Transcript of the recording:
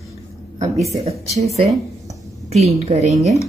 अब इसे अच्छे से क्लीन करेंगे।